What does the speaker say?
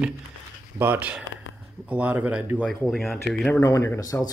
But a lot of it I do like holding on to. You never know when you're going to sell.